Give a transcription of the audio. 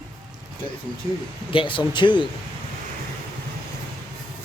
แกะสมชื่อ แกะสมชื่อ